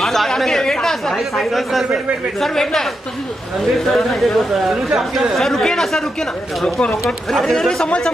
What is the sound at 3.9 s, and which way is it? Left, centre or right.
Speech, centre.